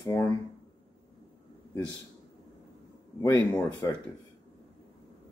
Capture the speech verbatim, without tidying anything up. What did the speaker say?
Form is way more effective.